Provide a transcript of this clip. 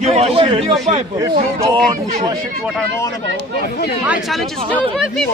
Give a shit. If you don't give a shit what I'm on about. My challenge is